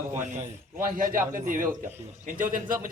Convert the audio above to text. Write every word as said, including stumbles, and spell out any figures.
भवानी किंवा ह्या ज्या आपल्या देव्या होत्या, यांच्यावर त्यांचं म्हणजे.